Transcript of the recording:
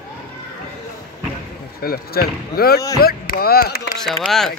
चलो चल, good good, वाह। शाबाश।